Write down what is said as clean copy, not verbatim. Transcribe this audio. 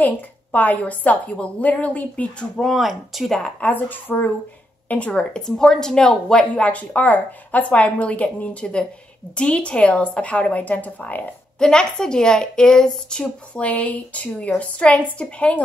Think by yourself. You will literally be drawn to that as a true introvert. It's important to know what you actually are. That's why I'm really getting into the details of how to identify it. The next idea is to play to your strengths depending